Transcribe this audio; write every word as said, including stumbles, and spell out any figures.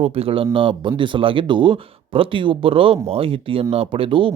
ಆರೋಪಿಗಳನ್ನು ಬಂಧಿಸಲಾಗಿದ್ದು, ಪ್ರತಿಯೊಬ್ಬರ ಮಾಹಿತಿಯನ್ನ ಪಡೆದು.